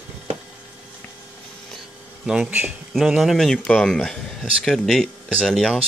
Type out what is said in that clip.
Donc, là, dans le menu pomme, est-ce que les alias